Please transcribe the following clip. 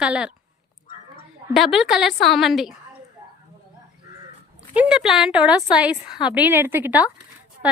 Colour, double colour சாமந்தி. இந்த பிளான்ட்டோட size அப்படின்னு எடுத்துக்கிட்டால்.